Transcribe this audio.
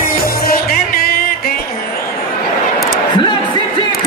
Zvakanaka. Flexi.